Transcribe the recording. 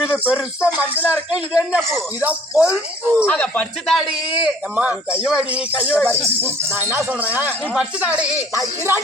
இது பெருசா மஞ்சளா இருக்கு, இது என்ன பூ? இதான் பொல்பு. அத பறிச்சு தாடி. அம்மா. கையவாடி கையவாடி. நான் என்ன சொல்றேன்? நீ பறிச்சு தாடி. நான்.